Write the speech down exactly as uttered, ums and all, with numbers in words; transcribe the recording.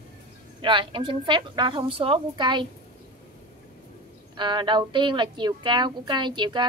Rồi em xin phép đo thông số của cây. À, đầu tiên là chiều cao của cây. Chiều cao.